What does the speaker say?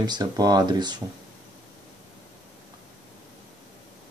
По адресу.